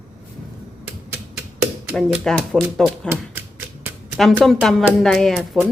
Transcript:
บรรยากาศฝนตกค่ะ ตำส้มตำวันใดอ่ะฝน